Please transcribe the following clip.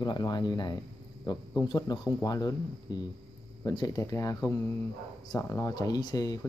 Cái loại loa như này công suất nó không quá lớn thì vẫn chạy tẹt ga, không sợ lo cháy IC.